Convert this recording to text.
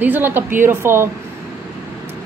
These are like a beautiful